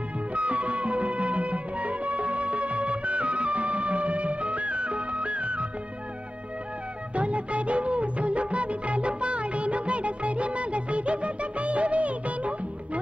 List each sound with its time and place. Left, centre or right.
0.3 s music: right
7.2 s music of bollywood: right